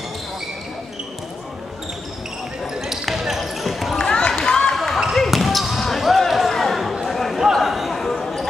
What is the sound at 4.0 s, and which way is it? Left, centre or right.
Basketball bounce, centre.